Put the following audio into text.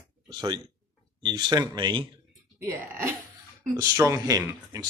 So you sent me a strong hint in